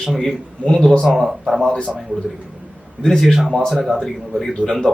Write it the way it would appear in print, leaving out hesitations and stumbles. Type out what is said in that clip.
ഈ 3 ദിവസമാണ് പരമാവധി സമയം കൊടുത്തിരിക്കുന്നത്. ഇതിനുശേഷം ഹമാസിനെ കാത്തിരിക്കുന്നത് വലിയ ദുരന്തം.